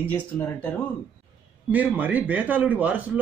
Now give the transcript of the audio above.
ఏం చేస్తున్నారంటారు? మీరు మరీ బేతాళుడి వారసుల్లో.